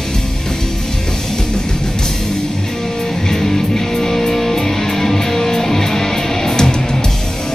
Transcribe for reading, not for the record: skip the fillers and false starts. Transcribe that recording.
(no speech)